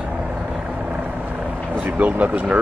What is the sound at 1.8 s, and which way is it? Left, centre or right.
Vehicle, right.